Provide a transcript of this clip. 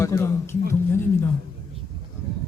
거당 김동현입니다.